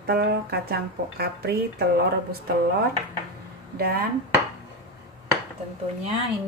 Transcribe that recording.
Kacang kapri, telur, rebus telur, dan tentunya ini.